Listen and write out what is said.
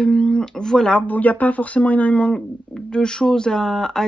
Voilà, bon, il n'y a pas forcément énormément de choses à